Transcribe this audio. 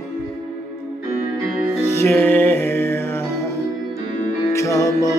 Yeah, come on.